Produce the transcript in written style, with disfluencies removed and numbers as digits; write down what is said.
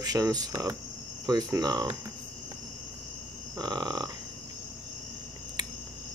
Options, please no.